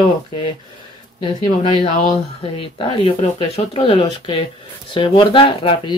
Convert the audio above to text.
Que encima una ida 11 y tal, yo creo que es otro de los que se borda.